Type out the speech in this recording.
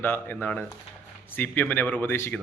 എന്നാണ് CPM-നെ അവർ ഉപദേശിക്കുന്നത്.